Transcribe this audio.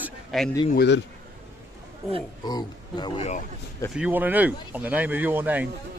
Ending with an O. Oh, there we are. If you want to know on the name of your name,